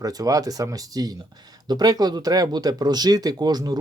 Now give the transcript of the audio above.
працювати самостійно. До прикладу, треба буде прожити кожну